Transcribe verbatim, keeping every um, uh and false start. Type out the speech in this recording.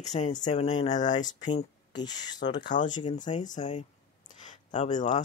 sixteen, seventeen of those pinkish sort of colours you can see, so they'll be the last.